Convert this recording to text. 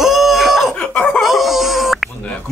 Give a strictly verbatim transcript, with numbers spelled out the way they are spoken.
뭔데?